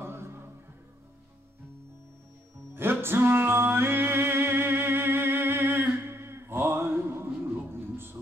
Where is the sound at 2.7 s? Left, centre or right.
Right.